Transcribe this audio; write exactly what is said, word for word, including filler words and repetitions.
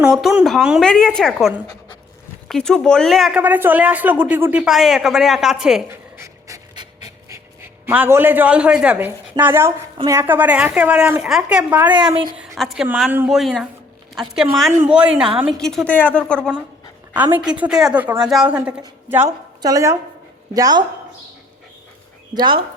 নতুন ঢং বেরিয়েছে এখন, কিছু বললে একেবারে চলে আসলো গুটি গুটি পায়ে একেবারে কাছে, মা গলে জল হয়ে যাবে। না যাও, আমি একেবারে একেবারে আমি একেবারে আমি আজকে মানবই না, আজকে মানবই না, আমি কিছুতেই আদর করবো না, আমি কিছুতেই আদর করবো না। যাও এখান থেকে, যাও, চলে যাও, যাও, যাও।